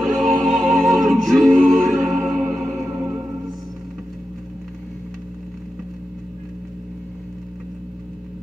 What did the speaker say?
Lord Judas.